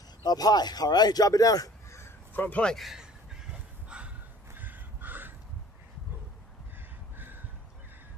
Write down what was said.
Up high, all right? Drop it down. Front plank.